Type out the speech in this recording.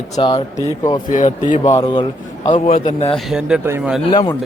Tea, coffee, tea ബാറുകൾ, അതുപോലെ തന്നെ എന്റർടൈൻമെൻറ്റ് എല്ലാമുണ്ട്.